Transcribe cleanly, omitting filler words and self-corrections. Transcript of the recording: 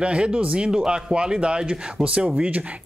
Reduzindo a qualidade, o seu vídeo.